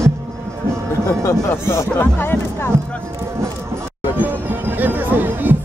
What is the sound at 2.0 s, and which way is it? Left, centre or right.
Speech, left.